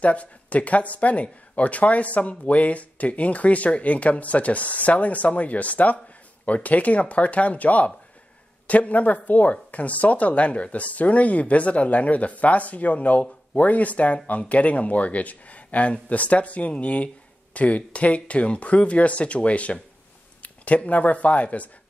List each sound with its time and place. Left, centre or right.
0.0 s speech: left